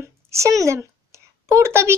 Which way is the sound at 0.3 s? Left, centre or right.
Right.